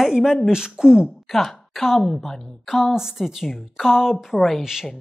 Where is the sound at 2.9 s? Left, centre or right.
Centre.